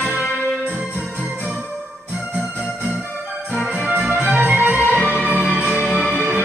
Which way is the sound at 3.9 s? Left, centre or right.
Right.